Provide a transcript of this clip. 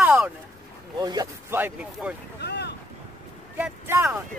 Well, you got to fight me for. Get down!